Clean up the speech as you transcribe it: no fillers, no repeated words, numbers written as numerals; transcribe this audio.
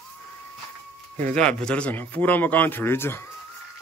जा भितर छन, पूरा मकान छोड़ी च।